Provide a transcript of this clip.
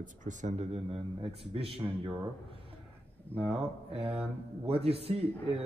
It's presented in an exhibition in Europe now. And what you see